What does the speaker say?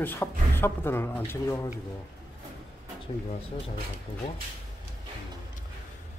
샤프트를 안 챙겨와가지고 챙겨와서 작업할 거고.